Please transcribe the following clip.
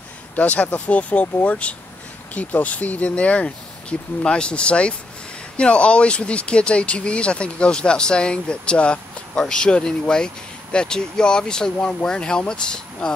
Does have the full floorboards. Keep those feet in there and keep them nice and safe. You know, always with these kids' ATVs, I think it goes without saying that, or it should anyway, that you obviously want them wearing helmets.